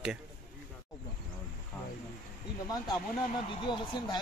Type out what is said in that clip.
ꯑꯩ ꯃꯃꯥꯡ ꯇꯥꯃꯣꯅ ꯑꯃ ꯚꯤꯗꯤꯑꯣ ꯑꯃ ꯁꯦꯝ.